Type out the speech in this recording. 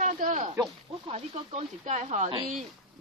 大哥，我看你阁讲一摆吼，你。